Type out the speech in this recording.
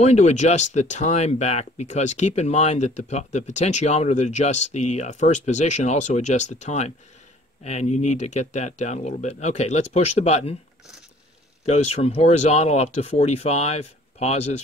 Going to adjust the time back because keep in mind that the potentiometer that adjusts the first position also adjusts the time, and you need to get that down a little bit. Okay, let's push the button. Goes from horizontal up to 45, pauses.